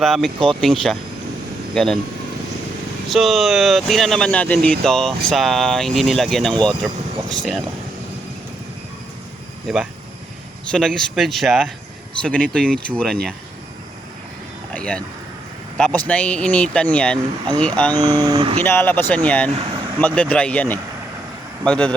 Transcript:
Ceramic coating siya. Ganun. So, tingnan naman natin dito sa hindi nilagyan ng waterproof wax. Tingnan mo. 'Di ba? So, nag-spread siya. So, ganito yung itsura niya. Ayan. Tapos, naiinitan yan. Ang kinalabasan niyan, magda-dry yan eh. Magda-dry.